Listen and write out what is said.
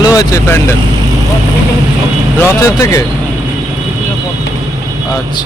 ভালো হয়েছে প্যান্ডেল রথের থেকে। আচ্ছা।